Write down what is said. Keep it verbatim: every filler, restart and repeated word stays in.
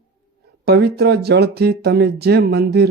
પવિત્ર જળથી તમે જે મંદિર.